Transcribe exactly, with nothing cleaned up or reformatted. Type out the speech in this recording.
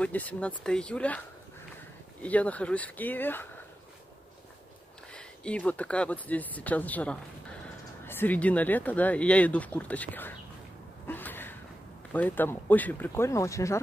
Сегодня семнадцатое июля, и я нахожусь в Киеве. И вот такая вот здесь сейчас жара. Середина лета, да, и я иду в курточке. Поэтому очень прикольно, очень жарко.